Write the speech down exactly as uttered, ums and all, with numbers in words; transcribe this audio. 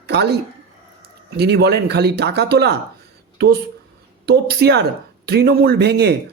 কালি তিনি বলেন, খালি টাকা তোলা তো তপসিয়ার তৃণমূল ভেঙে।